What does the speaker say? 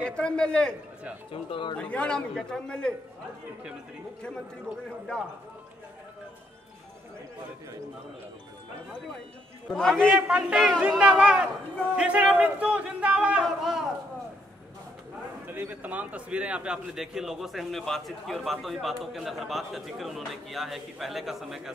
MLA। अच्छा, हरियाणा में 71 MLA। मुख्यमंत्री भूपेंद्र हुड्डा। पार्टी जिंदाबाद, तीसरा बिंदु जिंदाबाद। चलिए, ये तमाम तस्वीरें यहाँ पे आपने देखी, लोगों से हमने बातचीत की और बातों ही बातों के अंदर हर बात का जिक्र उन्होंने किया है कि पहले का समय कैसा।